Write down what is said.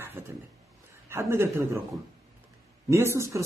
ጸሓፈትለይ። ሓደ ነገር ክነግረኩም፣ ንየሱስ።